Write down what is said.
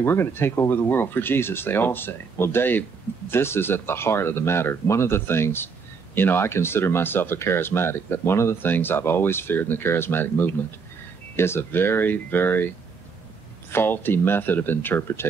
We're going to take over the world for Jesus, they all say. Well, Dave, this is at the heart of the matter. One of the things, you know, I consider myself a charismatic, but one of the things I've always feared in the charismatic movement is a very, very faulty method of interpretation.